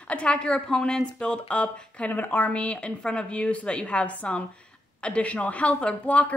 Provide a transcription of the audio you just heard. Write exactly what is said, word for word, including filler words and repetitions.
Attack your opponents, build up kind of an army in front of you so that you have some additional health or blocker.